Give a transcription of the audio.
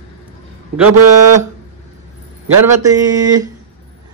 Gobo Ganpati.